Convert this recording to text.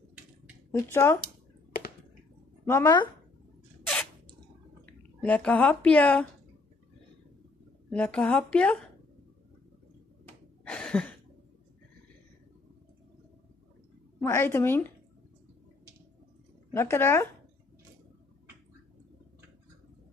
Goed zo. Mama? Lekker hapje. Lekker hapje. Maar eten, Mien. Lekker hè?